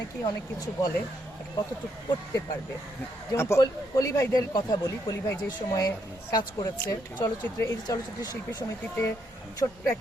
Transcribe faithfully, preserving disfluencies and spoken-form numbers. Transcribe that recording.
অনেকেই অনেক কিছু বলে, বাট কতটুকু করতে পারবে। যেমন কলি- কলি ভাইদের কথা বলি, কলি ভাই যে সময়ে কাজ করেছে চলচ্চিত্রে, এই যে চলচ্চিত্র শিল্পী সমিতিতে ছোট্ট।